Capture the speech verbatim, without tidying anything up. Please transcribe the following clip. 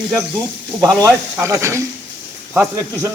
এটার দুধ খুব ভালো হয়, সাদা শিং, ফার্স্ট ল্যাকটেশন।